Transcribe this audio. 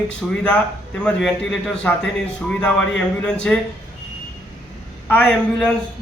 સુવિધા તેમજ વેન્ટિલેટર સાથેની સુવિધાવાળી એમ્બ્યુલન્સ છે. આ એમ્બ્યુલન્સ.